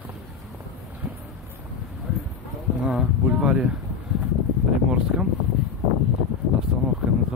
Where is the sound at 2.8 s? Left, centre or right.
Centre.